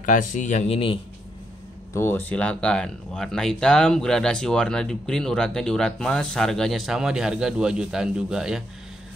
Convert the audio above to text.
Kasih yang ini. Tuh, silakan. Warna hitam, gradasi warna deep green, uratnya di urat mas, harganya sama di harga 2 jutaan juga ya.